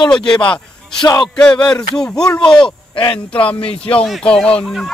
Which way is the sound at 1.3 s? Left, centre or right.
Centre.